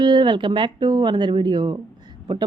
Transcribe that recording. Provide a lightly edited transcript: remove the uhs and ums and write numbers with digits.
Welcome back to another video. Putta.